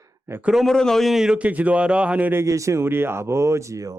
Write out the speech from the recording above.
그러므로 너희는 이렇게 기도하라. 하늘에 계신 우리 아버지여.